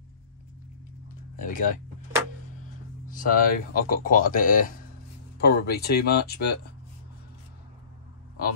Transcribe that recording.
There we go. So I've got quite a bit here, probably too much, but I'm